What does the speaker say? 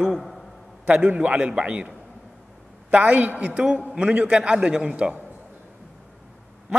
Tadullu 'alal ba'ir. Tai itu menunjukkan adanya unta.